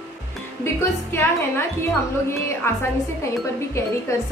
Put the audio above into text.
Because क्या है ना कि हम लोग ये आसानी से कहीं पर भी कैरी कर